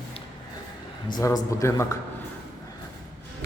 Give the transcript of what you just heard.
Зараз будинок.